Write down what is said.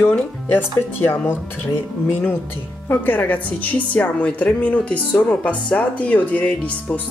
E aspettiamo 3 minuti. Ok ragazzi, ci siamo, i 3 minuti sono passati, io direi di spostare.